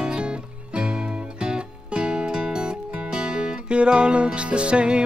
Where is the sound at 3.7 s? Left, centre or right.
Right.